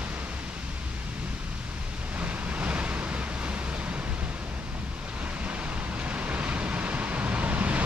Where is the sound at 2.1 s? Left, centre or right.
Right.